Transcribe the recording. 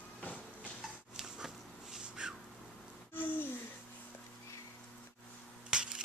Mommy.